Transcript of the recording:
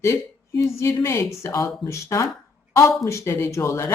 120 eksi 60'tan 60 derece olarak.